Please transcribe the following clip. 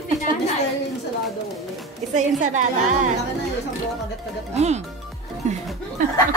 Isa yung ensalada ko. Isa yung ensalada. Malaki na yung isang buong kagat-kagat na.